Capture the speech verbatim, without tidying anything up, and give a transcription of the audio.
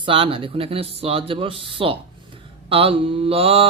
সা না, দেখুন এখানে স জবর স, আল্লাহ।